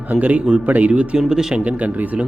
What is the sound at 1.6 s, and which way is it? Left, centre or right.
Speech, right.